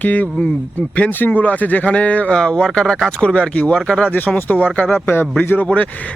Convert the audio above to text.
কি ফেন্সিংগুলো আছে যেখানে ওয়ার্কাররা কাজ করবে আর কি। ওয়ার্কাররা, যে সমস্ত ওয়ার্কাররা ব্রিজের ওপরে